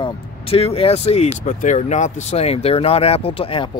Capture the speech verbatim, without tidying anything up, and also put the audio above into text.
Two S Es, but they're not the same. They're not apple to apple.